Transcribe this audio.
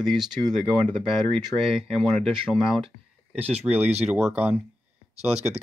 These two that go into the battery tray and one additional mount. It's just real easy to work on. So let's get the